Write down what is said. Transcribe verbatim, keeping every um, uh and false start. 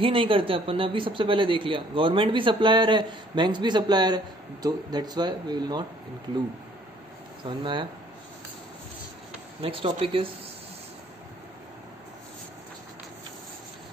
ही नहीं करते। अपन ने अभी सबसे पहले देख लिया, गवर्नमेंट भी सप्लायर है, बैंक्स भी सप्लायर है, तो that's why we will not include. समझ में आया? Next topic is.